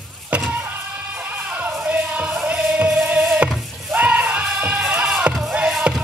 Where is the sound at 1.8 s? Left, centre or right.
Centre.